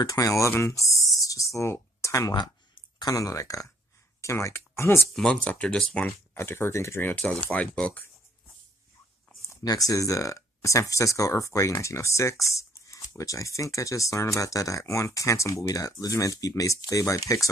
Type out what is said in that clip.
2011, just a little time lapse, kind of like a, came like almost months after this one, after Hurricane Katrina 2005 book. Next is the San Francisco earthquake 1906, which I think I just learned about that one canceled movie that legitimately be made by Pixar.